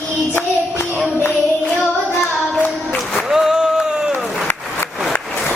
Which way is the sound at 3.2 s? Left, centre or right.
Centre.